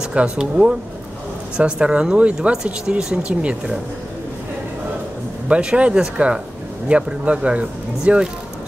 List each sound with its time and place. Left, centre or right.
0.1 s speech: centre
5.5 s speech: centre